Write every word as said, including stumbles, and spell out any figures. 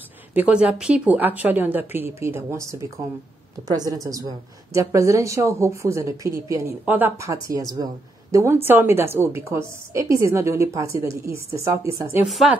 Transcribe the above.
Because there are people actually under P D P that wants to become the president as well. There are presidential hopefuls in the P D P and in other party as well. They won't tell me that, oh, because A P C is not the only party that the East, the Southeasterners. In fact,